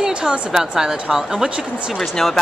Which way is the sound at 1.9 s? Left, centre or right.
Centre.